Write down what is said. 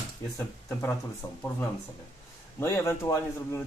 Jest, temperatury są, porównamy sobie. No i ewentualnie zrobimy.